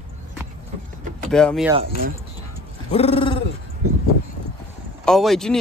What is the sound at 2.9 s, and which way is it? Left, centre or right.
Bird, centre.